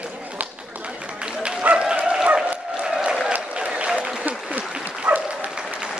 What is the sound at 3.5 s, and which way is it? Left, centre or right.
Applause, right.